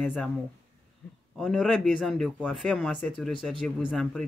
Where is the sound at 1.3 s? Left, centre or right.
Centre.